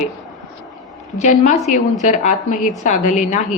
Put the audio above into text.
जन्मास येऊन जर आत्महित साधले नाही.